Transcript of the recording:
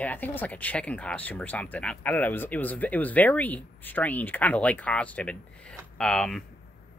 I think it was like a chicken costume or something. I don't know. It was very strange, kind of like costume. And